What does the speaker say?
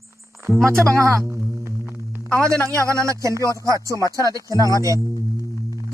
Matcha bang·aha. Angade nang·ni aganana kenbe ong·jokha atchu, matchanade kena angade.